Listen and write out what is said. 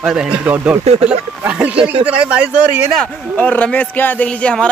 और बहन dot dot मतलब हल्की हल्की से भाई बारिश हो रही है ना। और रमेश क्या देख लीजिए हमारा।